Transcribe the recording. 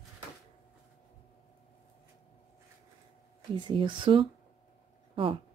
Fiz isso, ó.